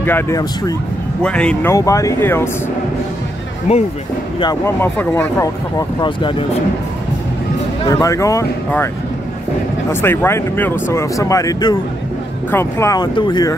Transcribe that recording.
Goddamn street where ain't nobody else moving. You got one motherfucker want to walk across the goddamn street. Everybody going? All right. I stay right in the middle, so if somebody do come plowing through here,